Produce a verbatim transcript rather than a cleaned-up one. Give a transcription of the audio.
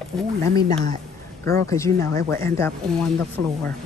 Ooh, let me not. Girl, 'cause you know it will end up on the floor.